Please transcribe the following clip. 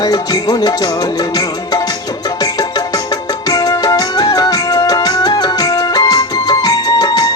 জীবন চলে না।